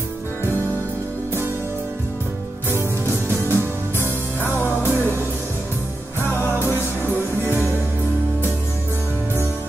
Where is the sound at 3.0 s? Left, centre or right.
Left.